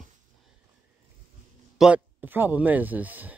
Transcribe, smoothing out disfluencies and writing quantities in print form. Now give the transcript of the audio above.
But the problem is